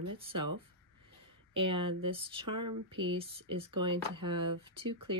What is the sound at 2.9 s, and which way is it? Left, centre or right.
Speech, centre.